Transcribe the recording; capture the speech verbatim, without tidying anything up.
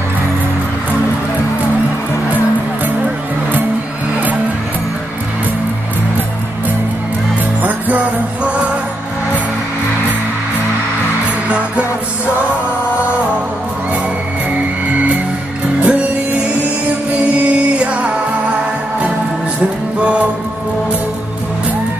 I got a heart and I got a soul. Believe me, I use them both.